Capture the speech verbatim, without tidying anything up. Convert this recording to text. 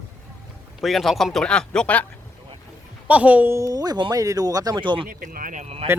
คุยกันสองคำจบแล้วอ่ะยกไปละ โอ้โหผมไม่ได้ดูครับท่านผู้ชม นี่เป็นไม้เนี่ยไม้ เป็น